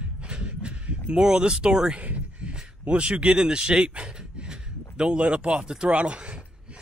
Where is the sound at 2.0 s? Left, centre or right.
Right.